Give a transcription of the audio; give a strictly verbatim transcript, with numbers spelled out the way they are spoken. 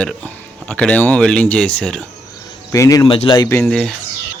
అక్కడేమో వెల్డింగ్ చేశారు. పెయింటింగ్ మధ్యలో అయిపోయింది.